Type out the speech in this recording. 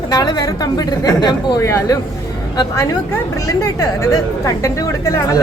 നാളെ വേറെ തമ്പിടരുത് ഞാൻ പോയാലും. അപ്പൊ അനുവൊക്കെ ബ്രില്യന്റ് ആയിട്ട്, അതായത് കണ്ടന്റ് കൊടുക്കലാണല്ലോ.